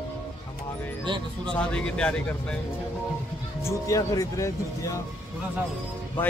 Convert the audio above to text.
हम आ गए हैं शादी की तैयारी करने, जूतियाँ खरीद रहे हैं, जूतियाँ। भाई।